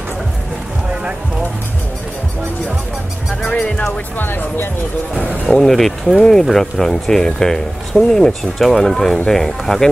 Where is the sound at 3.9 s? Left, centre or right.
Left.